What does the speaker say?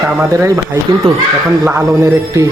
আমাদের এই ভাই কিন্তু এখন লালনের একটি